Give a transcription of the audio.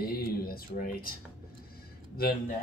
Ew, that's right. The